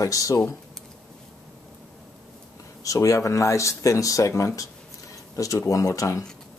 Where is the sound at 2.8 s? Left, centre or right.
Left.